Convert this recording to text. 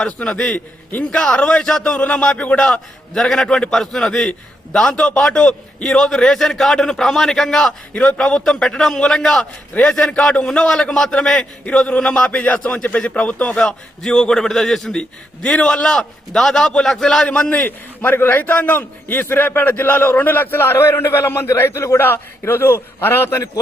పరిస్థితున్నది. ఇంకా 60% రుణమాఫీ కూడా జరగనటువంటి పరిస్థితి ఉన్నది. దాంతో పాటు ఈ రోజు రేషన్ కార్డును ప్రామాణికంగా ఈరోజు ప్రభుత్వం పెట్టడం మూలంగా రేషన్ కార్డు ఉన్న వాళ్ళకు మాత్రమే ఈరోజు రుణమాఫీ చేస్తామని చెప్పేసి ప్రభుత్వం ఒక జీవో కూడా విడుదల చేసింది. దీనివల్ల దాదాపు లక్షలాది మంది మరి రైతాంగం ఈ సూర్యాపేట జిల్లాలో 2,62,000 మంది రైతులు కూడా ఈరోజు అర్హతని.